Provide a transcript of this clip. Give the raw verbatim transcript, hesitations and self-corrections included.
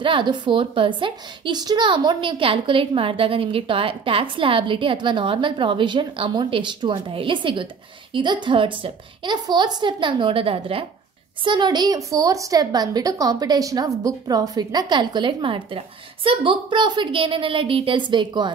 ಅದು four percent. ಇಷ್ಟು amount ನೀವು ಕ್ಯಾಲ್ಕುಲೇಟ್ ಮಾಡಿದಾಗ ನಿಮಗೆ ಟ್ಯಾಕ್ಸ್ ಲಯಬಿಲಿಟಿ ಅಥವಾ normal provision amount ಎಷ್ಟು ಅಂತ ಹೇಳಿ ಸಿಗುತ್ತೆ. ಇದು ಥರ್ಡ್ ಸ್ಟೆಪ್. ಇನ್ನು ಫೋರ್ತ್ ಸ್ಟೆಪ್ ನಾವು ನೋಡೋದಾದರೆ, ಸೊ ನೋಡಿ, ಫೋರ್ತ್ ಸ್ಟೆಪ್ ಬಂದ್ಬಿಟ್ಟು computation of book ಪ್ರಾಫಿಟ್ನ calculate ಮಾಡ್ತೀರಾ. ಸೊ ಬುಕ್ ಪ್ರಾಫಿಟ್ಗೆ ಏನೇನೆಲ್ಲ ಡೀಟೇಲ್ಸ್ ಬೇಕು.